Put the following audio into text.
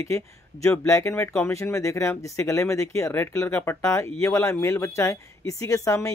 देखिए जो black and white combination में देख रहे हैं आप, जिसके गले में देखिए रेड कलर का पट्टा है, ये वाला मेल बच्चा है। इसी के सामने।